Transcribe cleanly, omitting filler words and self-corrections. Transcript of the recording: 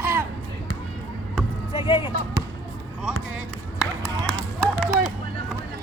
Sige. Okay.